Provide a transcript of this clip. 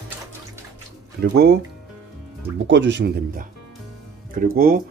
그리고 묶어주시면 됩니다. 그리고